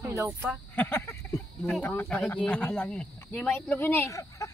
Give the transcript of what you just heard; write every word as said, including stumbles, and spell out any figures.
Hilaw pa. Buang ka eh, Jamie. Di maitlog yun eh.